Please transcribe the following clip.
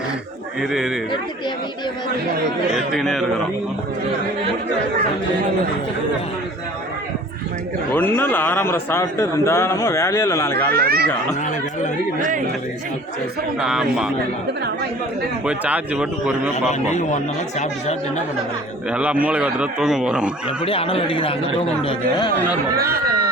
இரு இரு இரு, எடுத்துக்கினே இருக்கிறோம். ஒன்றும் இல்லை, ஆறாமரை சாப்பிட்டு நிதானமாக வேலையே இல்லை நாளைக்கு காலைல வரைக்கும். நாளைக்கு காலைல வரைக்கும் என்ன பண்ணுறது? சாப்பிட்டு சாப்பிட்டு. ஆமாம், போய் சார்ஜ் போட்டு பொறுமையாக பார்ப்போம். நீ ஒன்றெல்லாம் சாப்பிட்டு சாப்பிட்டு என்ன பண்ண போறீங்க? எல்லாம் மூளை வந்துட்டு தூங்க போகிறோம். எப்படியும் அனல் அடிக்குது, அங்கே தூங்க முடியாது.